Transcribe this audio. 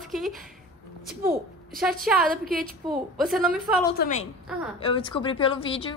Fiquei, tipo, chateada, porque, tipo, você não me falou também. Eu descobri pelo vídeo.